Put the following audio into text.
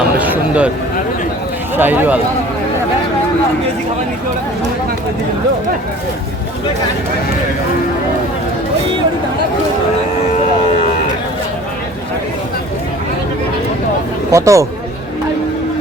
বেশ সুন্দর শাহিওয়াল। কত?